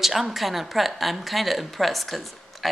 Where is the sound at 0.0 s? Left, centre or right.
Centre.